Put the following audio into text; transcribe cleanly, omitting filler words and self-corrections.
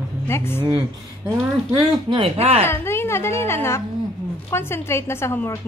Next. Next na, dali na, dali na, nak. Concentrate na sa homework.